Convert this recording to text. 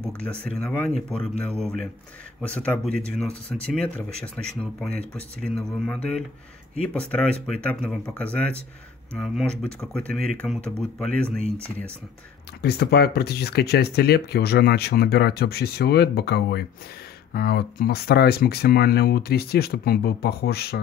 Для соревнований по рыбной ловле. Высота будет 90 сантиметров. Я сейчас начну выполнять пластилиновую модель и постараюсь поэтапно вам показать. Может быть, в какой-то мере кому-то будет полезно и интересно. Приступая к практической части лепки, уже начал набирать общий силуэт боковой. Вот, стараюсь максимально его утрясти, чтобы он был похож.